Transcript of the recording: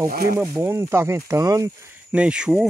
O clima bom, não tá ventando, nem chuva.